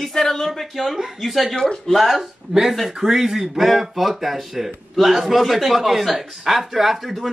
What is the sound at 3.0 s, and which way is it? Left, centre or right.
A man's voice, centre.